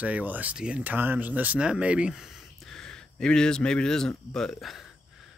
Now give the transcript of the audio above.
Say, well, that's the end times and this and that. Maybe. Maybe it is, maybe it isn't. But